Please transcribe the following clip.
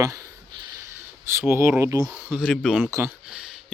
Свого роду гребенка.